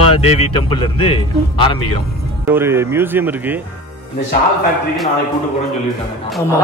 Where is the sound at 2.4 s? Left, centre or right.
Centre.